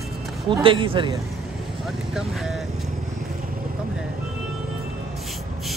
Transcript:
कूदेगी sir ये। आगे कम है तो कम है।